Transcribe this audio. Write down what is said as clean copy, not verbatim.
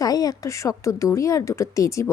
চাই একটা শক্ত দড়ি আর দুটো তেজি।